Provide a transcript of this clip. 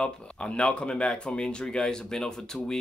I'm now coming back from injury, guys. I've been out for 2 weeks.